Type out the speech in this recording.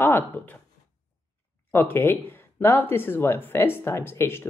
output. Okay, now this is Y of S times H2.